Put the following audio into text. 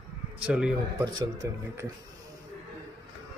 चलिए ऊपर चलते हैं लेके।